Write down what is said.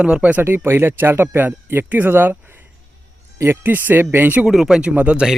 भरपाईसाठी पहिल्या चार टप्प्यात 31,182 कोटी रुपयांची मदत जाहीर.